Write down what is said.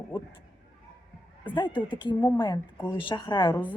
От, знаєте, такий момент, коли шахрай розуміє,